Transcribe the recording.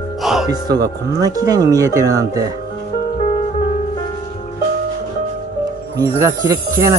ピストがこんな綺麗に見えてるなんて。水がキレッキレな。